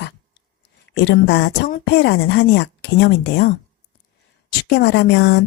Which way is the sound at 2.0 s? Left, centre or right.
Left.